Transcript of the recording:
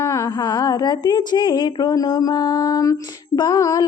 హారతి చేకొనుమా. బాల.